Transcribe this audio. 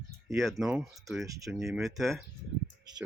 Jedną, tu jeszcze nie myte. Jeszcze.